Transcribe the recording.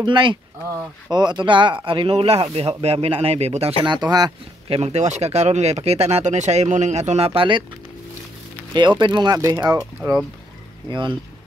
Nay. Oo. Oh, ato na arinola be na nay be butang sa nato ha. Kay magtiwas ka karon kay pakita nato ni sa imo ning atong napalit. I-open mo nga be, aw Rob. Yon.